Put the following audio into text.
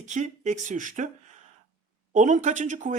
2 eksi 3'tü. Onun kaçıncı kuvveti?